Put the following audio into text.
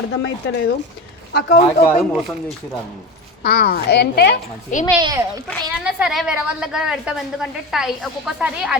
అర్థమైతలేదు. అకౌంట్ కాదు, మోసం చేసిరా మీరు. అంటే ఈమె ఇప్పుడు నేనన్నా సరే వేరే వాళ్ళ దగ్గర పెడతాం, ఎందుకంటే ఒక్కొక్కసారి.